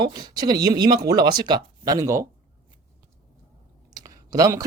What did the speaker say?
최근 이만큼 올라왔을까라는 거. 그 다음.